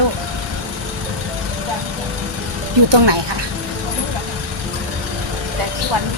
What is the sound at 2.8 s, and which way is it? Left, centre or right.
Speech, right.